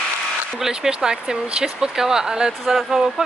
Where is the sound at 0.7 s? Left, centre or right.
Centre.